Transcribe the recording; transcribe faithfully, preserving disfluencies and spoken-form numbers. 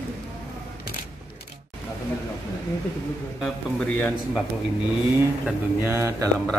Pemberian sembako ini tentunya dalam